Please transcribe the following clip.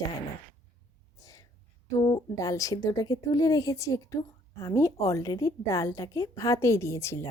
যায় না। তো ডাল সেদ্ধটাকে তুলে রেখেছি একটু। আমি অলরেডি ডালটাকে ভাতেই দিয়েছিলাম।